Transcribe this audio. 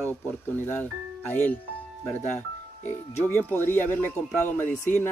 Oportunidad a él, ¿verdad? Yo bien podría haberle comprado medicina.